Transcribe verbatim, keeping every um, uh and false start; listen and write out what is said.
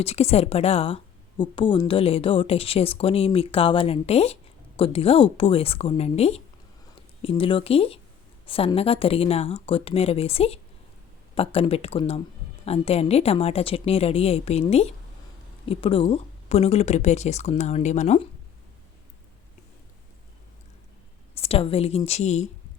రుచికి సరిపడా ఉప్పు ఉందో లేదో టెస్ట్ చేసుకొని మీకు కావాలంటే కొద్దిగా ఉప్పు వేసుకోండి. ఇందులోకి సన్నగా తరిగిన కొత్తిమీర వేసి పక్కన పెట్టుకుందాం. అంతే అండి, టమాటా చట్నీ రెడీ అయిపోయింది. ఇప్పుడు పునుగులు ప్రిపేర్ చేసుకుందామండి మనం. స్టవ్ వెలిగించి.